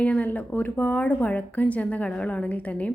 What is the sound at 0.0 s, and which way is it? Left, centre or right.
Speech, left.